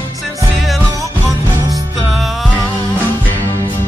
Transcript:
Sen sielu on musta.